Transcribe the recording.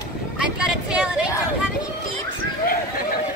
I've got a tail and I don't have any feet.